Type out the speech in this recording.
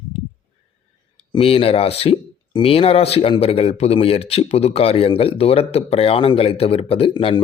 மீனராசி. மீனராசி அன்பர்கள் புது முயற்சி, புது காரியங்கள், தூரத்து பிரயாணங்களை தவிர்ப்பது நன்மை.